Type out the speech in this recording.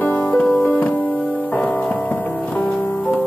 (no speech)